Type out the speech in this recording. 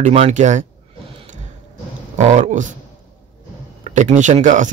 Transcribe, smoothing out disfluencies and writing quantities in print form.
Demand किया है और उस टेक्नीशियन का।